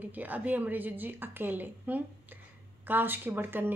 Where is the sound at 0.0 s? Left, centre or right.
Right.